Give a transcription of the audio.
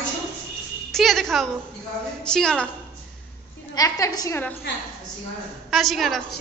ঠিক আছে, খাওয়াবো। সিঙ্গারা, একটা একটা সিঙ্গারা। হ্যাঁ সিঙ্গারা।